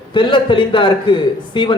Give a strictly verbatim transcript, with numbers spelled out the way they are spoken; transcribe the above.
தெல்ல தெளிந்தார்க்கு சீவன்.